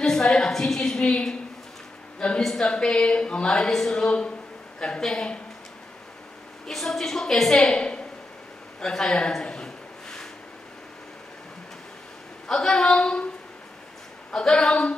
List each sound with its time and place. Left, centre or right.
0.0 s a woman's voice: centre
2.1 s a sound: centre
2.4 s a woman's voice: centre
6.7 s a woman's voice: centre
8.8 s a woman's voice: centre
9.4 s a sound: centre
12.4 s a woman's voice: centre
14.3 s a woman's voice: centre